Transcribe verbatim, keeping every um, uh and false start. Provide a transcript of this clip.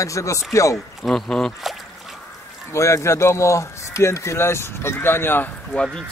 Że go spiął. Mhm. Bo jak wiadomo, spięty leszcz odgania ławice.